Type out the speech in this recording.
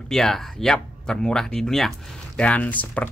Yap, termurah di dunia. Dan seperti